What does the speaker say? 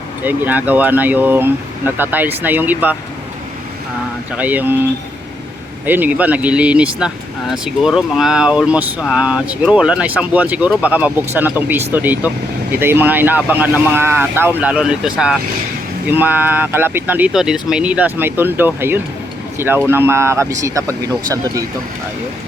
Ayun, ginagawa na yung nagta-tiles na yung iba. Tsaka yung ayun, yung iba naglilinis na. Siguro mga almost siguro wala na isang buwan siguro baka mabuksan na tong pisto dito. Dito yung mga inaabangan ng mga tao, lalo na dito sa yung mga kalapit na dito, dito sa Maynila, sa May Tondo. Ayun, sila unang makakabisita pag binuksan to dito. Ayun.